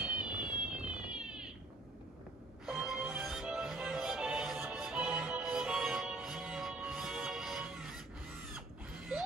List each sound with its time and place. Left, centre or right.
0.0 s cat: centre
2.6 s music: centre